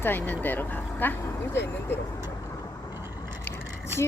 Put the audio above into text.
의자 있는 대로 갈까? 의자 있는 대로.